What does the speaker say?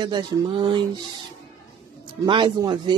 Das Mães, mais uma vez.